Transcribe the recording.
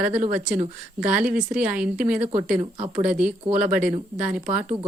వరదలు వచ్చెను, గాలి విసిరి ఆ ఇంటి మీద కొట్టెను, అప్పుడది కూలబడెను, దాని పాటు.